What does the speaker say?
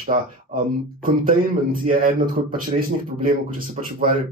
Ta containment je eden od pač resnih problemov, ko če se pač ukvarja.